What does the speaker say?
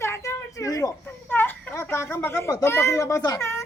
Hero. આ કાકા બાકા બધો પકડી લે બસ આ.